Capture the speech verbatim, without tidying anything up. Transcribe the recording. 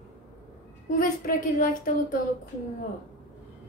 Vamos ver se por aquele lá que tá lutando com, ó.